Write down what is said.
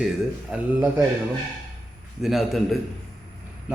ചെയ്ത് എല്ലാ കാര്യങ്ങളും ഇതിനകത്തുണ്ട്.